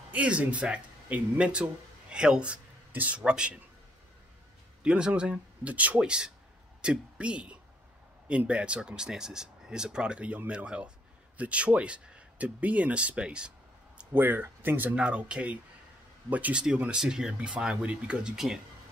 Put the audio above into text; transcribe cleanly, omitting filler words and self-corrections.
is in fact a mental health disruption. Do you understand what I'm saying? The choice to be in bad circumstances is a product of your mental health. The choice to be in a space where things are not okay, but you're still going to sit here and be fine with it because you can't.